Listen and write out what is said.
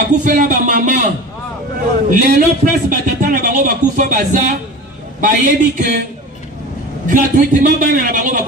Bakufela bamama. Lelo place batata na bango bakufa, baza bayebi ke gratuitement bana na bango.